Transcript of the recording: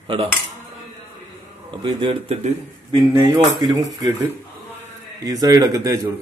എടാ. അപ്പൊ ഇത് എടുത്തിട്ട് പിന്നെ ഈ ഓക്കിൽ മുക്കിയിട്ട് ഈ സൈഡൊക്കെ തേച്ച് കൊടുക്കാം.